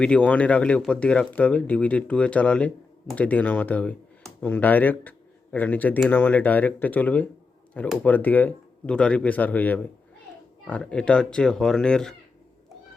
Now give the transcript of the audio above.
DVD 1-এ রাখলে উপর দিকে রাখতে হবে, ডিভিডি 2-এ চালালে নিচের দিকে নামাতে হবে। এবং ডাইরেক্ট এটা নিচের দিকে নামালে ডাইরেক্টে চলবে, আর উপরের দিকে দুটারই প্রেসার হয়ে যাবে। আর এটা হচ্ছে হর্নের।